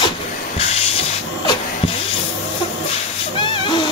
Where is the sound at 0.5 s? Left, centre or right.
Left.